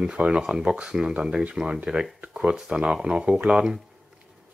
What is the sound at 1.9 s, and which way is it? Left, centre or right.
Speech, right.